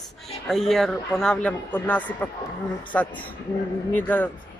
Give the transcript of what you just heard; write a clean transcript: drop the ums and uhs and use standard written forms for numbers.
Jer, ponavljam, kod nas ipak sad mi da